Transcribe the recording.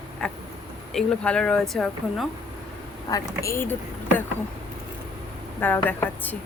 এগুলো ভালো রয়েছে এখনও। আর এই দুটো দেখো, দাঁড়াও দেখাচ্ছি।